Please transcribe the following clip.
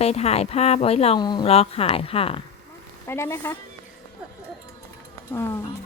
ไปถ่ายภาพไว้ลองรอขายค่ะ ไปได้ไหมคะ